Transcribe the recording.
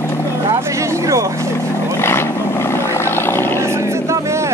Právě že nikdo. Slunce tam je.